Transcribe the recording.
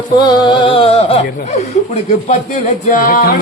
உனக்கு 10 லட்சம்.